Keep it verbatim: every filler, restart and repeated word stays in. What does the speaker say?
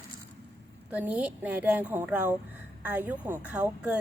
ตัวนี้แหนแดงของเราอายุของเขาเกิน